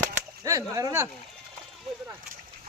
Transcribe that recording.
Eh, meron na.